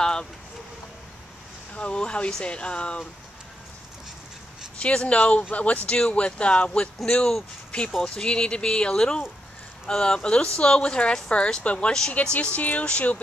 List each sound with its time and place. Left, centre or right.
0.0 s a sound: centre
1.7 s speech: left
4.7 s speech: left